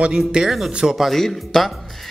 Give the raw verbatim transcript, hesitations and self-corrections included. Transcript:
Interna do seu aparelho, tá?